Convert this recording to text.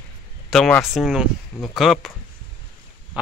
Estão assim no campo.